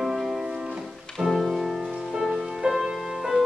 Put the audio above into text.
(no speech)